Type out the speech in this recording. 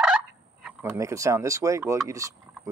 Want to make it sound this way? Well, you just